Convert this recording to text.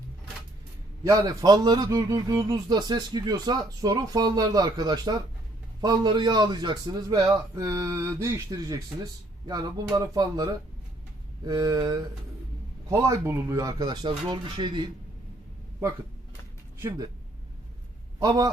Yani fanları durdurduğunuzda ses gidiyorsa sorun fanlarda arkadaşlar. Fanları yağlayacaksınız veya değiştireceksiniz. Yani bunların fanları kolay bulunuyor arkadaşlar. Zor bir şey değil. Bakın. Şimdi ama